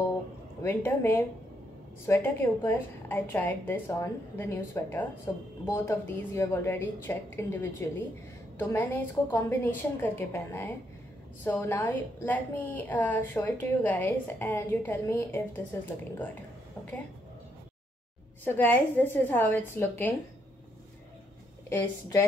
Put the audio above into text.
Winter में sweater के ऊपर I tried this on the new sweater. So both of these you have already checked individually. तो मैंने इसको combination करके पहना है. So now let me show it to you guys and you tell me if this is looking good. Okay. So guys, this is how it's looking. इस dress.